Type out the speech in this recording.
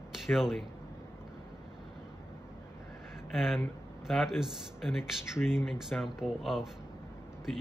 Killing. And that is an extreme example of the